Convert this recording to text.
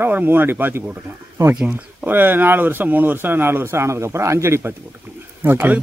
ஒரு 3 அடி பாத்தி போட்டுக்கலாம். ஓகேங்க. ஒரு 4 வருஷம் 3 வருஷம் 4 வருஷம் ஆனதுக்கப்புறம் 5 அடி பாத்தி போட்டுக்கலாம். ஓகே. அதுக்கு.